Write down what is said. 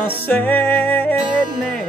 Sadness.